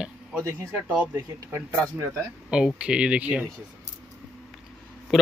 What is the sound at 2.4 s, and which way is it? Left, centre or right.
Speech, centre.